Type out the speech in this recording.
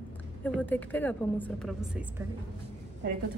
Eu vou ter que pegar pra mostrar pra vocês, peraí. Peraí que eu tô